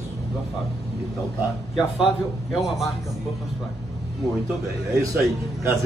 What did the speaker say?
Do Afável. Então tá. Que Afável é uma marca Pampas Prime. Muito bem, é isso aí.